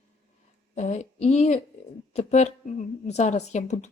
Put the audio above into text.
І тепер зараз я буду